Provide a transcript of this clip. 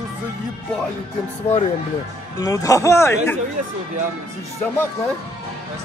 Заебали tiem svariem, бля. Nu, davai! Mēs jau iesūtījām. Viņš zemāk, ne?